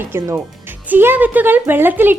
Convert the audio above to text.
Chia വിത്തുകൾ വെള്ളത്തിലിട്ട്.